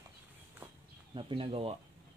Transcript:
Na pinagawa.